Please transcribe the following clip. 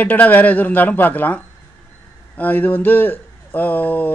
ரிலேட்டடாக வேறு எது இருந்தாலும் பார்க்கலாம். இது வந்து.